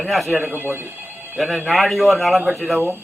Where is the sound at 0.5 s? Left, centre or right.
Right.